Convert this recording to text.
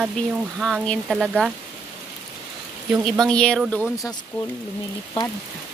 Grabe yung hangin talaga. Yung ibang yero doon sa school, lumilipad.